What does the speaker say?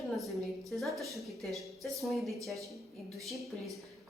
На землі це затишок і тиша, це сміх дитячий і душі поліс.